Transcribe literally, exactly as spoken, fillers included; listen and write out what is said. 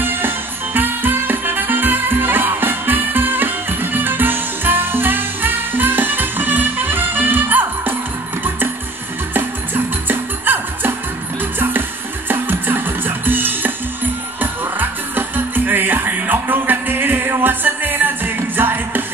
อยากให้ลองดูกันดีๆว่าฉันนี่นะจริงใจ